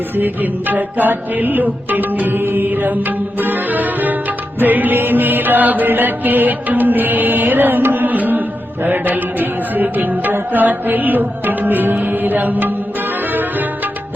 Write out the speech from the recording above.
வீசுகின்ற காற்றில் உப்பின் நீரம், வெள்ளி நிலா விளக்கேற்றும் நேரம், கடல் வீசுகின்ற காற்றில் உப்பின் நீரம்.